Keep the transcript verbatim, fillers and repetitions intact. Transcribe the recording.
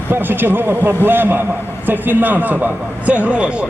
Першочергова проблема – це фінансова, це гроші.